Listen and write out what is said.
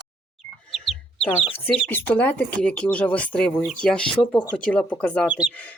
Так, в цих пістолетиків, які вже вистрибують, я що хотіла показати.